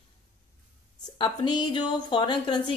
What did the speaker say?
अपनी जो foreign currency.